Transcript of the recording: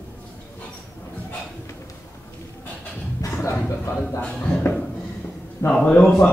Stavi per fare il danno. No, volevo fare.